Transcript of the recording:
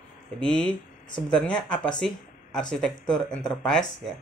Jadi sebenarnya apa sih arsitektur enterprise ya?